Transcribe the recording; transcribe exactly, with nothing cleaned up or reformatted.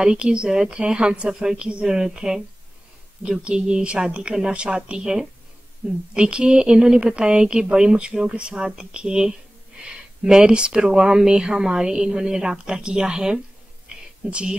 की ज़रूरत है, हम सफ़र की ज़रूरत है, जो कि ये शादी करना चाहती है। देखिए, इन्होंने बताया कि बड़ी मुश्किलों के साथ देखिए मैरिज प्रोग्राम में हमारे इन्होंने राब्ता किया है। जी।